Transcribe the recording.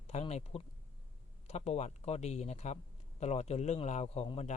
ทั้งในพุทธประวัติก็ดีนะครับ ตลอดจนเรื่องราวของบรรดา